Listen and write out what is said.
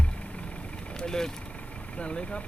ไปเลิก นั่นเลยครับ